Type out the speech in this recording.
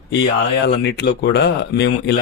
ఈ ఆలయాలన్నింటిలో కూడా మేము ఇలా